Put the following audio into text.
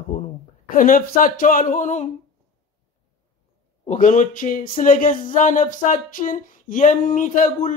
አልሆኑም፣ ከነፍሳቸው አልሆኑም። ወገኖቼ ስለገዛ ነፍሳችን የሚተጉ።